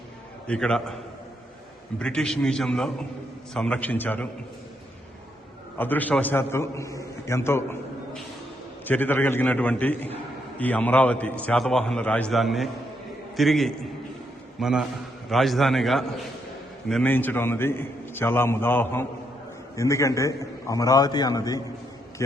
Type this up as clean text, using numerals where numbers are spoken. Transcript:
ఇక్కడ బ్రిటిష్ మ్యూజియంలో సంరక్షించారు. అదృష్టవశాత్తు ఎంతో చరిత్ర కలిగినటువంటి ఈ అమరావతి శాతవాహనుల రాజధానిని తిరిగి మన రాజధానిగా నిర్ణయించడం అన్నది చాలా ముదావహం. ఎందుకంటే అమరావతి అన్నది.